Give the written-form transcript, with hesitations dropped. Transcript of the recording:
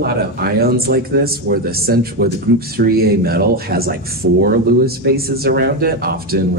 Lot of ions like this where the group 3A metal has like 4 Lewis bases around it, often.